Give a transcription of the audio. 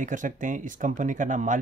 कर सकते हैं। इस कंपनी का नाम।